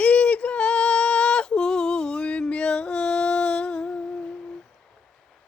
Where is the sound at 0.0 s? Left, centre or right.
Left.